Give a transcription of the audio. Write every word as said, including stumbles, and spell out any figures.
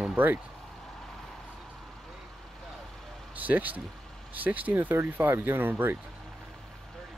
A break. sixty. sixty to thirty-five, you're giving them a break.